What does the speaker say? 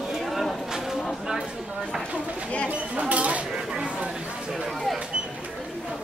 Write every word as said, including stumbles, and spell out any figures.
Yes.